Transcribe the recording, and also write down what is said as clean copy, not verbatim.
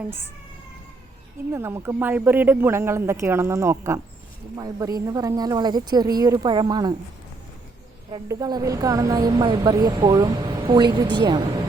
Friends, ഇന്ന് നമുക്ക് മൾബറിയുടെ ഗുണങ്ങൾ എന്തൊക്കെയാണെന്ന് നോക്കാം. ഈ മൾബറി എന്ന് പറഞ്ഞാൽ വളരെ ചെറിയൊരു പഴമാണ്. റെഡ് കളറിൽ കാണുന്ന ഈ മൾബറി എപ്പോഴും പുളി രുചിയാണ്.